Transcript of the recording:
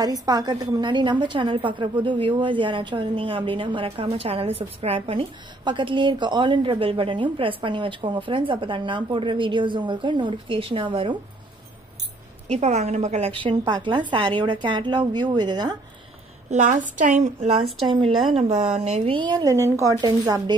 சாரீஸ் பார்க்கறதுக்கு முன்னாடி நம்ம சேனல் பார்க்குற புது வியூவர்ஸ் யாராச்சும் இருந்தீங்க அப்படின்னா மறக்காம சேனலை சப்ஸ்கிரைப் பண்ணி பக்கத்துலேயே இருக்க ஆல் என்ற பெல் பட்டனையும் ப்ரெஸ் பண்ணி வச்சுக்கோங்க ஃப்ரெண்ட்ஸ். அப்போ தான் நான் போடுற வீடியோஸ் உங்களுக்கு நோட்டிஃபிகேஷனாக வரும். இப்போ வாங்க நம்ம கலெக்ஷன் பார்க்கலாம். சாரியோட கேட்லாக் வியூ இதுதான். லாஸ்ட் டைம் இல்லை, நம்ம நிறைய linen cottons update.